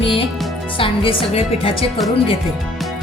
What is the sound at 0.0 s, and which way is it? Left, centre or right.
Music, centre.